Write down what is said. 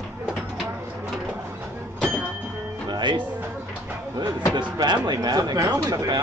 Nice. Look, it's this family, man. It's a family thing.